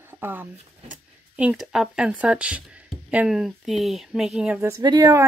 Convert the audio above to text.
inked up and such in the making of this video.